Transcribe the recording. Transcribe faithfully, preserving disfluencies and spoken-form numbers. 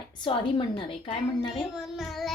Sorry म्हणणार आहे. काय म्हणणार आहे?